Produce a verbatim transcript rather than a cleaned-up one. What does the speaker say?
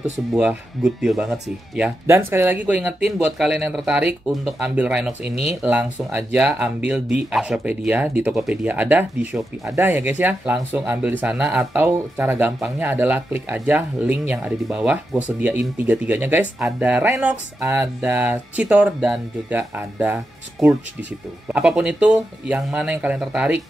Itu sebuah good deal banget sih ya. Dan sekali lagi gue ingetin buat kalian yang tertarik untuk ambil Rhinox ini, langsung aja ambil di iShopedia, di Tokopedia ada, di Shopee ada ya guys ya. Langsung ambil di sana, atau cara gampangnya adalah klik aja link yang ada di bawah. Gue sediain tiga-tiganya guys. Ada Rhinox, ada Cheetor, dan juga ada Scourge di situ. Apapun itu, yang mana yang kalian tertarik,